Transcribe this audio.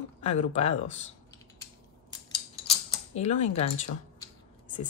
Agrupados. Y los engancho. Si